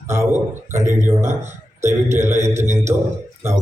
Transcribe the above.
ನಾವು ಕಂಡುಹಿಡಿಯೋಣ. ದಯವಿಟ್ಟು ಎಲ್ಲ ಎದ್ದು ನಿಂತು ನಾವು.